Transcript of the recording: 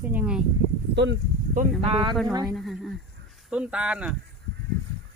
เป็นยังไง ต้น มาดู ตาลใช่ไหม พ่อน้อยนะคะอ่ะ ต้นตาลอ่ะ